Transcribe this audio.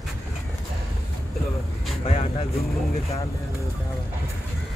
चलो भाई आटा गुन गुन के कहाँ ले क्या बात।